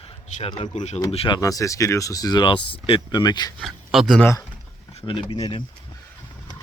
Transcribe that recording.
İçeriden konuşalım. Dışarıdan ses geliyorsa sizi rahatsız etmemek adına. Şöyle binelim.